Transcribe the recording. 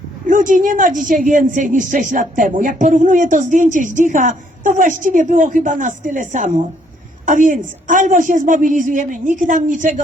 Ludzi nie ma dzisiaj więcej niż 6 lat temu. Jak porównuję to zdjęcie Zdzicha, to właściwie było chyba nas tyle samo. A więc albo się zmobilizujemy, nikt nam niczego.